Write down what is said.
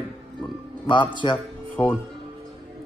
Bass treble phone.